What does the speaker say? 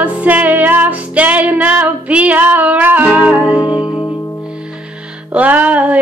Say I'll stay and I'll be alright. While